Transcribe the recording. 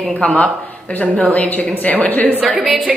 Can come up. There's a million chicken sandwiches. There could be a chicken